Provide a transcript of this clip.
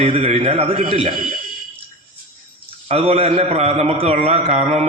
ചെയ്ത് കഴിഞ്ഞാൽ അത് കിട്ടില്ല. അതുപോലെ തന്നെ നമുക്കുള്ള കാരണം.